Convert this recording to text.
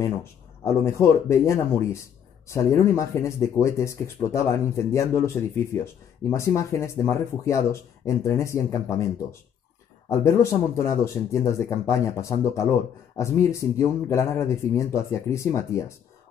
Menos. A lo mejor veían a Maurice. Salieron imágenes de cohetes que explotaban incendiando los edificios, y más imágenes de más refugiados en trenes y en campamentos. Al verlos amontonados en tiendas de campaña pasando calor, Asmir sintió un gran agradecimiento hacia Chris y Matías.